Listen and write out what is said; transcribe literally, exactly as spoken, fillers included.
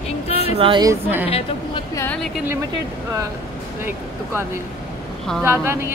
इनका फ्राइज हैं। है तो बहुत प्यारा, लेकिन लिमिटेड लाइक दुकानें, हाँ। ज़्यादा नहीं है।